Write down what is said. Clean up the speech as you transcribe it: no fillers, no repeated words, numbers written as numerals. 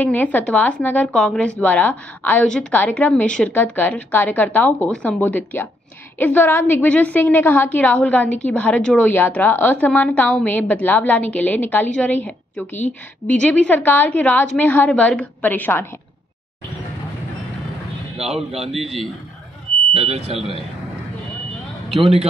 ने सतवास नगर कांग्रेस द्वारा आयोजित कार्यक्रम में शिरकत कर कार्यकर्ताओं को संबोधित किया। इस दौरान दिग्विजय सिंह ने कहा कि राहुल गांधी की भारत जोड़ो यात्रा असमानताओं में बदलाव लाने के लिए निकाली जा रही है, क्योंकि बीजेपी सरकार के राज में हर वर्ग परेशान है। राहुल गांधी जी पैदल चल रहे हैं, क्यों निकाल?